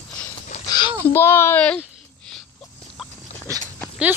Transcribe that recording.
Boy. This.